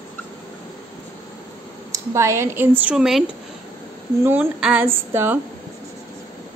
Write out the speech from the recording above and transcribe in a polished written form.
By an instrument known as the